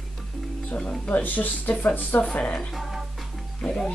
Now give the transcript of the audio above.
So, but it's just different stuff in it. Like.